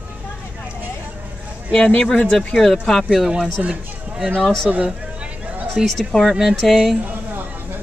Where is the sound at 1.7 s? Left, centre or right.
Left.